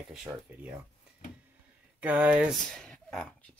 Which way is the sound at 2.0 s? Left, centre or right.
Right.